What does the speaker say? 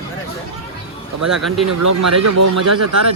તો બધા કન્ટિન્યુ બ્લોગમાં રહેજો, બહુ મજા છે. તારે.